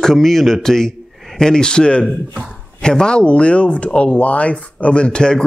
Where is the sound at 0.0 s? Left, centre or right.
Centre.